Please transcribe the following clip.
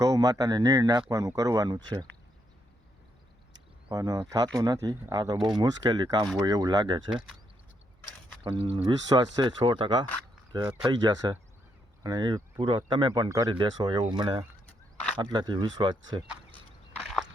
ગૌ માતાને નીણ નાખવાનું કરવાનું છે, પણ થતું નથી. આ તો બહુ મુશ્કેલી કામ હોય એવું લાગે છે, પણ વિશ્વાસ છે 100% કે થઈ જશે અને એ પૂરો તમે પણ કરી દેશો એવું મને આટલાથી વિશ્વાસ છે.